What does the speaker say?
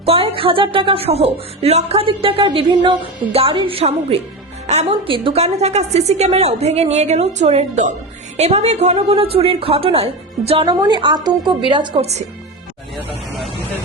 কয়েক হাজার টাকা সহ লক্ষাধিক টাকার বিভিন্ন গাড়ির সামগ্রী, এমনকি দোকানে থাকা সিসি ক্যামেরাও ভেঙে নিয়ে গেল চোরের দল। এভাবে ঘন ঘন চুরির ঘটনায় জনমনে আতঙ্ক বিরাজ করছে।